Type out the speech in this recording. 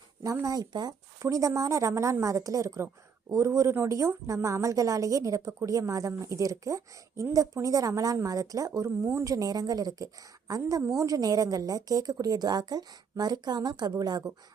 நம்ம இப்போ புனிதமான ரமலான் மாதத்தில் இருக்கிறோம். ஒரு ஒரு நொடியும் நம்ம அமல்களாலேயே நிரப்பக்கூடிய மாதம் இது இருக்குது. இந்த புனித ரமலான் மாதத்தில் ஒரு 3 நேரங்கள் இருக்குது. அந்த 3 நேரங்களில் கேட்கக்கூடிய துஆக்கள் மறுக்காமல் கபூலாகும்.